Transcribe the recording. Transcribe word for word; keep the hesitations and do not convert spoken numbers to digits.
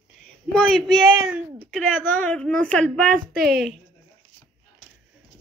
Muy bien, creador, nos salvaste.